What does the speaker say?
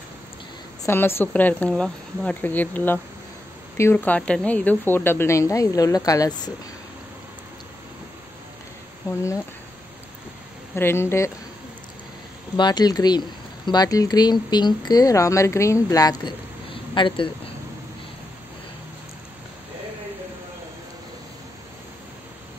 செம்ம சூப்பராக இருக்குங்களா? பார்ட்ரு கீட்டெல்லாம் பியூர் காட்டனு. இதுவும் 499 தான். இதில் உள்ள colours 1, 2, bottle green, pink, Ramar green, black. அடுத்தது.